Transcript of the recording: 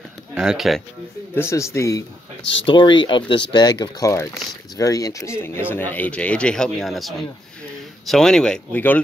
Okay. This is the story of this bag of cards. It's very interesting, isn't it, AJ? AJ, help me on this one. So anyway, we go to